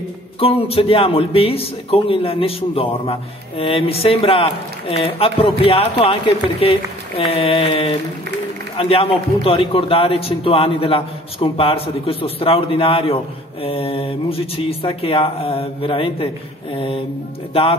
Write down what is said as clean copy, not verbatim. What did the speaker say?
Concediamo il bis con il Nessun Dorma. Mi sembra appropriato anche perché andiamo appunto a ricordare i 100 anni della scomparsa di questo straordinario musicista che ha veramente dato.